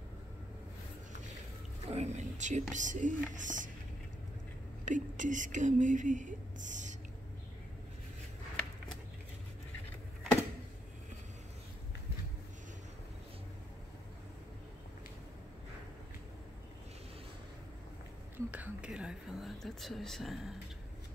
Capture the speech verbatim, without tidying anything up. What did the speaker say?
Roman Gypsies, big disco movie hits. I can't get over that, that's so sad.